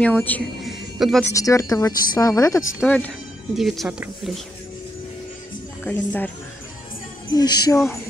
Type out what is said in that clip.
Мелочи. До 24 числа. Вот этот стоит 900 рублей. Календарь. Еще.